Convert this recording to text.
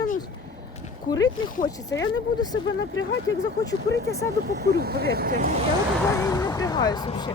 Курить не хочеться. Я не буду себе напрягати. Як захочу курити, я сяду покурю, повірте. Ну, я в этом плане не напрягаюсь вообще.